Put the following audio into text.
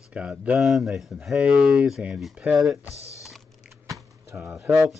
Scott Dunn, Nathan Hayes, Andy Pettitte, Todd Helton.